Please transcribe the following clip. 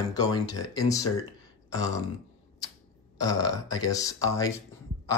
I'm going to insert, I guess, I